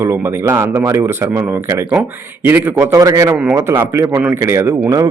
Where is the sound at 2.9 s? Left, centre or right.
Right.